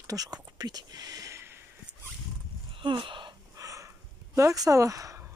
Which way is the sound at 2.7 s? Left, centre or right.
Right.